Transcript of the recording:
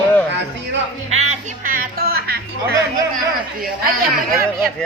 54 เนาะ 55 ต่อ 55 เอาเริ่ม เริ่ม เริ่ม เอาเหยียบ เหยียบ เหยียบ